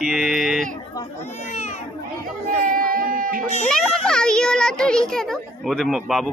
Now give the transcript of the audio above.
ये नहीं पापा, ये वाला तो नहीं था तो। वो दे बाबू।